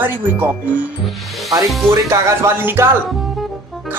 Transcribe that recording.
भरी हुई कॉपी। अरे कोरे कागज वाली निकाल।